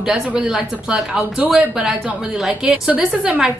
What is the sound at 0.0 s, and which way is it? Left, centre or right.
Speech, centre.